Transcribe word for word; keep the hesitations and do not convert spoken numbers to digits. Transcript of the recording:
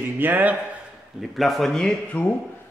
Lumières, les plafonniers, tout.